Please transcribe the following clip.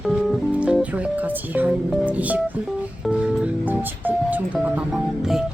조회까지 한 20분? 30분 정도가 남았는데.